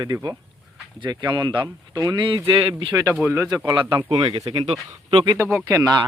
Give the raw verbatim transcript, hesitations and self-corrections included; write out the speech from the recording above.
দিব যে কেমন দাম। তো উনি যে বিষয়টা বললো যে কলার দাম কমে গেছে, কিন্তু প্রকৃতপক্ষে না।